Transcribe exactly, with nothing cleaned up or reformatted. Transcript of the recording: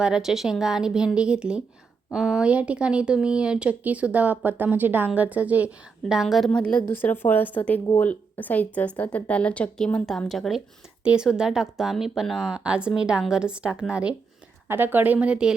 गवाराच्या शेंगा आणि भेंडी घेतली. या ठिकाणी तुम्ही चक्कीसुद्धा वापरता, म्हणजे डांगरचं जे डांगरमधलं दुसरं फळ असतं ते गोल साईजचं असतं, तर त्याला चक्की म्हणतात आमच्याकडे, ते सुद्धा टाकतो आम्ही, पण आज मी डांगरच टाकणार आहे. आता कढईमध्ये तेल.